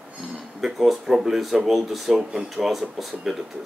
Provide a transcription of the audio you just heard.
Because probably the world is open to other possibilities.